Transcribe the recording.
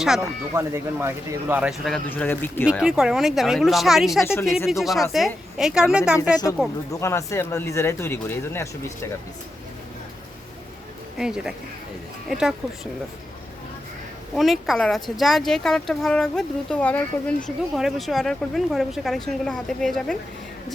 সাদা। দোকানে দেখবেন মার্কেটে এগুলো 250 টাকা, 200 টাকা বিক্রি হয়। বিক্রি করে অনেক দাম। এগুলো শাড়ির সাথে, থ্রি পিসের সাথে, এই কারণে দামটা এত কম। দোকান আছে, আমরা নিজেরাই তৈরি করি, এই জন্য 120 টাকা পিস। এই যে দেখেন, এটা খুব সুন্দর, অনেক কালার আছে। যার যে কালারটা ভালো লাগবে দ্রুত অর্ডার করবেন, শুধু ঘরে বসে অর্ডার করবেন, ঘরে বসে কালেকশনগুলো হাতে পেয়ে যাবেন।